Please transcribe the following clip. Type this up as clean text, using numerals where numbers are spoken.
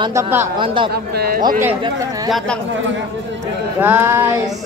Mantap Pak, mantap. Oke, Jateng. Guys.